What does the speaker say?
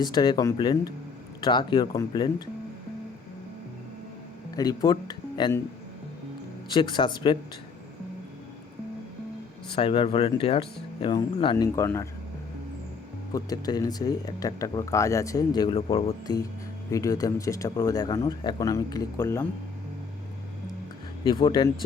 Register a complaint, track your complaint, report and check suspect, cyber volunteers এবং learning corner. প্রত্যেকটা জিনিসেরই একটা একটা করে কাজ আছে, যেগুলো পরবর্তী ভিডিওতে আমি চেষ্টা করব দেখানোর। এখন আমি ক্লিক করলাম রিপোর্ট অ্যান্ড।